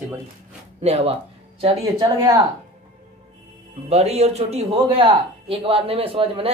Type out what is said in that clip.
बड़ी नहीं हुआ, चलिए चल गया, बड़ी और छोटी हो गया। एक बार नहीं में समझ में।